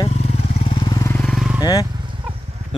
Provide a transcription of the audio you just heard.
हैं?